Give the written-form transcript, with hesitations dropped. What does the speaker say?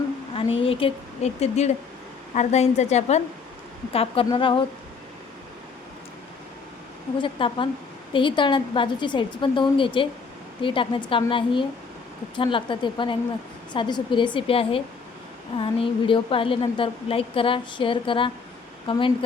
आणि एक एक 1 ते 1.5 अर्धा इंचाचे आपण काप करणार आहोत. बघू शकता आपण, तेही तळण्यात बाजूची साईडची पण तळून घ्यायचे, तेही टाकण्याचं काम नाही आहे. खूप छान लागतात ते पण. एकदम साधी सोपी रेसिपी आहे. आणि व्हिडिओ पाहिल्यानंतर लाईक करा, शेअर करा, कमेंट.